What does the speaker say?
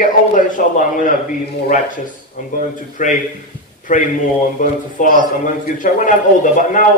Get older, inshallah, I'm going to be more righteous. I'm going to pray more. I'm going to fast. I'm going to give charity when I'm older. But now